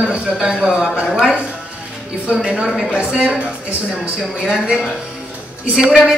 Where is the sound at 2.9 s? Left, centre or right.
Right.